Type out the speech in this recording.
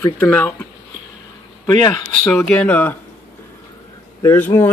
Freak them out. But yeah, so again, there's one.